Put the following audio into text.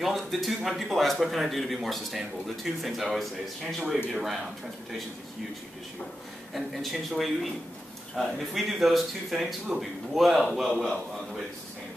When people ask, what can I do to be more sustainable? The two things I always say is change the way you get around. Transportation is a huge, huge issue. And change the way you eat. And if we do those two things, we'll be well, well, well on the way to sustainability.